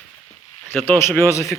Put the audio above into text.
Для того, щоб його зафіксувати,